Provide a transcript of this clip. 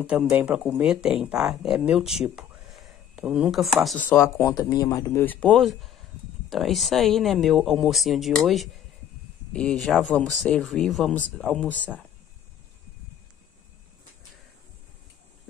Também para comer tem, tá? É meu tipo. Então, nunca faço só a conta minha, mas do meu esposo. Então, é isso aí, né? Meu almocinho de hoje. E já vamos servir, vamos almoçar.